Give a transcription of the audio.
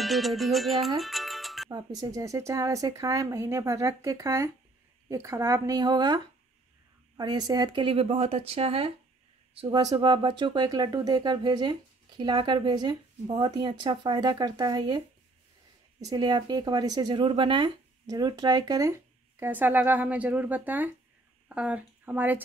Laddu ready हो गया है। आप इसे जैसे चाहें वैसे खाएं, महीने भर रख के खाएं, ये ख़राब नहीं होगा और ये सेहत के लिए भी बहुत अच्छा है। सुबह सुबह बच्चों को एक लड्डू देकर भेजें, खिलाकर भेजें, बहुत ही अच्छा फ़ायदा करता है ये। इसीलिए आप एक बार इसे ज़रूर बनाएं, ज़रूर ट्राई करें। कैसा लगा हमें ज़रूर बताएं और हमारे।